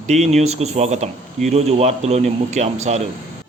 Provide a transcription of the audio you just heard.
D న్యూస్కు స్వాగతం. ఈరోజు వార్తలోని ముఖ్య అంశాలు.